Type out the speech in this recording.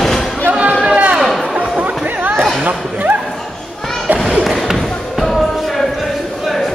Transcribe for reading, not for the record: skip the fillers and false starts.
Come on, Bilal. Knuckle down.